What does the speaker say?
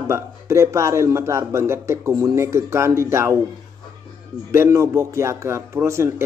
Ba préparel Matar Ba nga teg ko mu nekk candidat wu Benno Bokk Yaakaar prochaine.